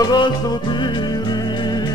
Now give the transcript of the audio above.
ვტირი.